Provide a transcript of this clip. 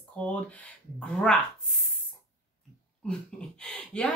Called Graz. Yeah.